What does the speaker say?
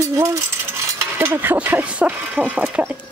Давай, давай, сам помогай.